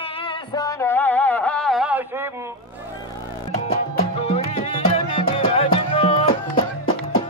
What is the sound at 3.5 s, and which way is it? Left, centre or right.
Music, left.